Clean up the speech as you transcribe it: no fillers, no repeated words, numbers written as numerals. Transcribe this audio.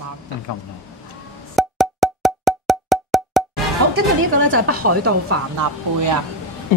唔錯唔錯。好，跟住呢個咧就係北海道帆立貝啊。